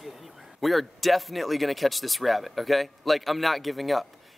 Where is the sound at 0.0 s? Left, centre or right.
Centre.